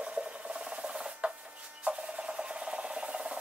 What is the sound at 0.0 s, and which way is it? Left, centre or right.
Rub, centre.